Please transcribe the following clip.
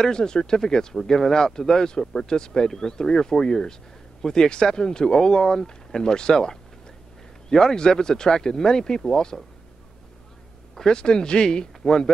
Letters and certificates were given out to those who have participated for 3 or 4 years, with the exception to Olon and Marcella. The art exhibits attracted many people also. Kristen G. won.